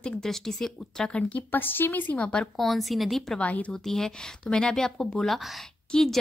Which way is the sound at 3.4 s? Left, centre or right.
Left.